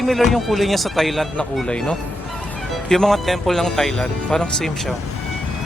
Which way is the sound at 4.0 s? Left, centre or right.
Left.